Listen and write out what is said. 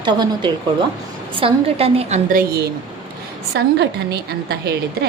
ಅರ್ಥವನ್ನು ತಿಳ್ಕೊಳ್ಳುವ. ಸಂಘಟನೆ ಅಂದರೆ ಏನು? ಸಂಘಟನೆ ಅಂತ ಹೇಳಿದರೆ